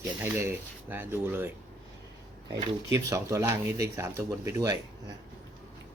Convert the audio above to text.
ขียนให้เลยนะดูเลย ให้ดูคลิป2ตัวล่างนี้เลข3ตัวบนไปด้วยนะ